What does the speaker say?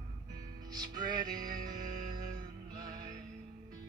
Spreading light.